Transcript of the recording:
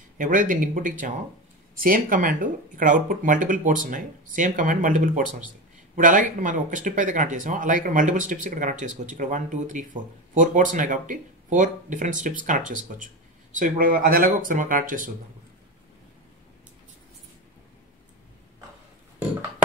ఎప్పుడైతే దీనికి ఇన్పుట్ ఇచ్చామో సేమ్ కమాండ్ ఇక్కడ output multiple ports ఉన్నాయి, same command multiple ports వస్తాయి. ఇప్పుడు అలాగే ఇక్కడ మనం ఒక స్ట్రిప్ అయితే కనెక్ట్ చేసామో అలాగే ఇక్కడ మల్టిపుల్ స్ట్రిప్స్ ఇక్కడ కనెక్ట్ చేసుకోవచ్చు. ఇక్కడ 1 2 3 4 4 పోర్ట్స్ ఉన్నాయి కాబట్టి 4 different strips connect చేసుకోవచ్చు. సో ఇప్పుడు అది ఎలాగో ఒకసారి మనం కనెక్ట్ చేసి చూద్దాం.